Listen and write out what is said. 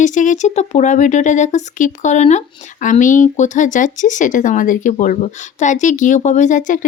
এসে গেছি। তো পুরো ভিডিওটা দেখো, স্কিপ করো না। আমি কোথায় যাচ্ছি সেটা তোমাদেরকে বলবো। তো আজকে গৃহপ্রবেশ আছে একটা।